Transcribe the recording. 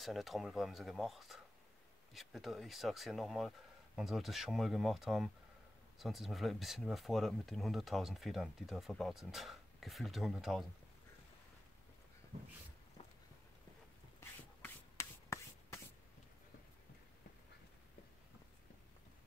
Eine Trommelbremse gemacht. Ich sag's hier nochmal, man sollte es schon mal gemacht haben, sonst ist man vielleicht ein bisschen überfordert mit den 100.000 Federn, die da verbaut sind. Gefühlte 100.000.